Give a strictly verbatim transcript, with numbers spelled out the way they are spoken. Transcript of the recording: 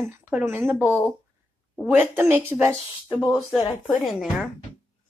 Put them in the bowl with the mixed vegetables that I put in there.